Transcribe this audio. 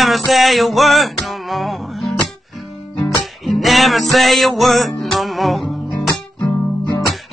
Never say a word no more. You never say a word no more.